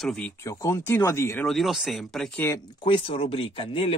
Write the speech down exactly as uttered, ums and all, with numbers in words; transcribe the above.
Vicchio. Continuo a dire, lo dirò sempre, che questa rubrica nelle